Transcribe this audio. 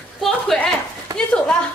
光辉，你走了。